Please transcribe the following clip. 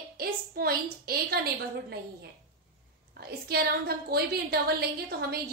इस point A का neighbourhood नहीं है। इसके अराउंड हम कोई भी इंटरवल लेंगे तो हमें।